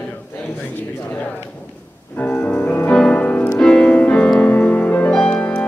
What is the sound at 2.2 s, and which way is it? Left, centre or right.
Music, left.